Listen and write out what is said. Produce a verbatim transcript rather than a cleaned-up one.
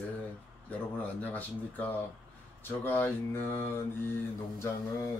예, 여러분 안녕하십니까? 제가 있는 이 농장은